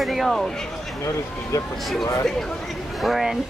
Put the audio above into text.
Pretty old. Notice the difference, right? We're in.